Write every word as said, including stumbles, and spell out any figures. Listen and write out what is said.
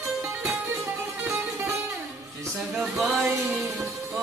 Και σ' αγαπάει.